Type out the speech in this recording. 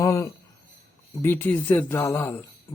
ব্রিটিশদের দালাল।